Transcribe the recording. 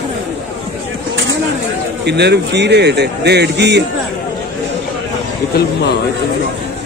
کنے کی ریٹ ہے؟ ریٹ کی ہے؟ اتل ماں، اتل۔